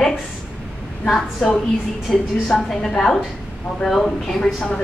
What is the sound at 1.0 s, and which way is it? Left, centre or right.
A woman's voice, centre.